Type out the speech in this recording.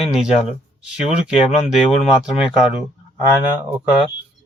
నిజాలు. శివుడు కేవలం దేవుడు మాత్రమే కాడు, ఆయన ఒక.